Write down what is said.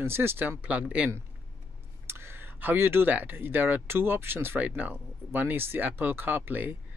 System plugged in. How you do that? There are two options right now. One is the Apple CarPlay.